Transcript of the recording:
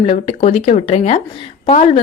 விட்டு கொதிக்க விட்டுருங்க. பால்.